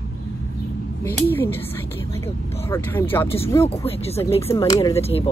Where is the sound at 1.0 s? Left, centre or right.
Centre.